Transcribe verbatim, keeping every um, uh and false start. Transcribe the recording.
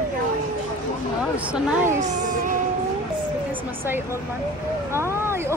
Wow, so nice. This Masai old man. Ah, you.